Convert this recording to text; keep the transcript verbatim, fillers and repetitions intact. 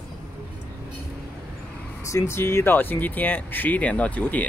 星期一到星期天，十一点到九点。